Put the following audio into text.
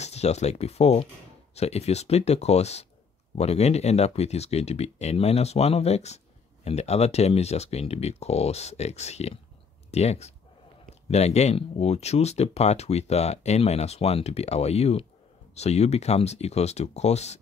Just like before. So if you split the cos, what you're going to end up with is going to be n minus 1 of x, and the other term is just going to be cos x here, dx. Then again, we'll choose the part with n minus 1 to be our u. So u becomes equals to cos